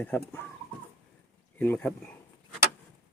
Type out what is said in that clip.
นะครับ เห็นไหมครับ